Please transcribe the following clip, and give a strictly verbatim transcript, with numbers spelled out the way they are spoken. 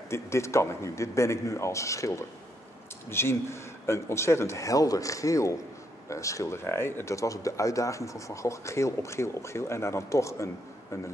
Dit, dit kan ik nu, dit ben ik nu als schilder. We zien een ontzettend helder geel uh, schilderij. Dat was ook de uitdaging voor Van Gogh. Geel op geel op geel. En daar dan toch een, een